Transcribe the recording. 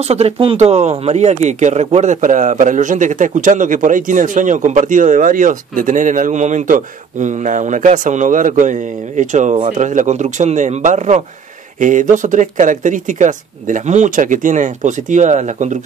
Dos o tres puntos, María, que recuerdes para el oyente que está escuchando, que por ahí tiene el sueño compartido de varios, de tener en algún momento una casa, un hogar hecho a través de la construcción de en barro. Dos o tres características de las muchas que tiene positivas la construcción.